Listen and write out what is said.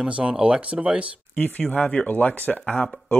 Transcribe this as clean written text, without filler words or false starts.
Amazon Alexa device. If you have your Alexa app